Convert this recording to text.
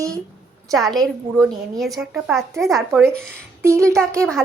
চালের গুঁড়ো নিয়ে নিয়েছে একটা পাত্রে। তারপরে তিলটাকে ভালো।